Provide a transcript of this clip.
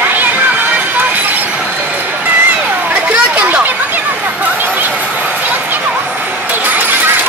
あれクラーケンだ。